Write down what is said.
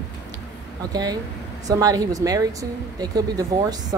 Okay? Somebody he was married to. They could be divorced.